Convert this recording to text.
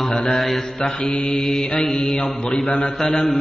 لا يستحيي أن يضرب مثلا.